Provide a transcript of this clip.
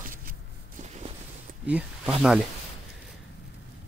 И погнали.